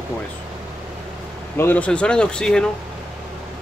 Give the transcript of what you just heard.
Con eso. Lo de los sensores de oxígeno.